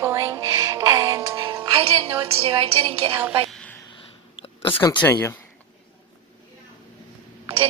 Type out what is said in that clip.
Bullying, and I didn't know what to do. I didn't get help. Let's continue. Didn't.